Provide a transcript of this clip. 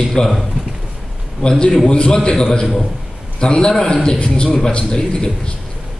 그러니까 완전히 원수한테 가가지고 당나라한테 충성을 바친다 이렇게 되어버렸습니다.